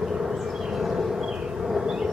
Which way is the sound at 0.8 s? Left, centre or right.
Centre.